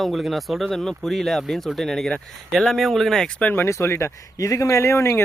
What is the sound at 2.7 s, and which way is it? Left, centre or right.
Speech, centre.